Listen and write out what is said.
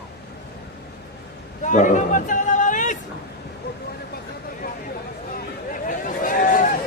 बरोबर.